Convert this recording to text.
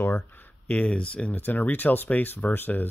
Store is, and it's in a retail space versus